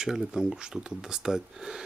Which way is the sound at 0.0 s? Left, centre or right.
Centre.